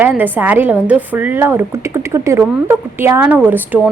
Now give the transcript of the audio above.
இந்த சாரியில் வந்து ஃபுல்லாக ஒரு குட்டி குட்டி குட்டி ரொம்ப குட்டியான ஒரு ஸ்டோன்.